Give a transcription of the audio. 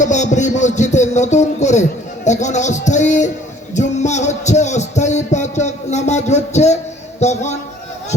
বাবরি মসজিদে নতুন করে এখন অস্থায়ী জুম্মা হচ্ছে, অস্থায়ী পাঁচ ওয়াক্ত নামাজ হচ্ছে। তখন।